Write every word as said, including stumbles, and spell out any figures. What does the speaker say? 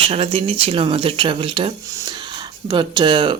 সারাদিনই ছিল আমাদের ট্রাভেলটা, বাট।